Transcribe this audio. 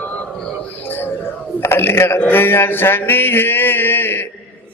আলিয়া আশা নিয়ে।